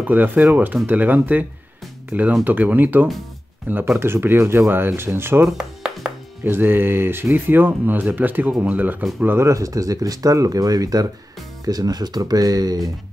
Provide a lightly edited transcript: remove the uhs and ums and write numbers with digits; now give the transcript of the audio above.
De acero bastante elegante, que le da un toque bonito. En la parte superior lleva el sensor, que es de silicio, no es de plástico como el de las calculadoras, este es de cristal, lo que va a evitar que se nos estropee.